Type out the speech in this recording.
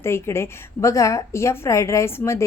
इकडे बघा, या फ्राईड राईसमध्ये.